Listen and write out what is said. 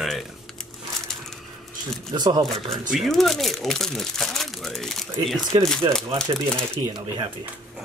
This will help our burn. Will you let me open this pack? Like, it's gonna be good. Watch it be an IP and I'll be happy.